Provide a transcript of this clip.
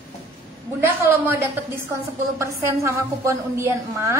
Bunda kalau mau dapet diskon 10% sama kupon undian emas,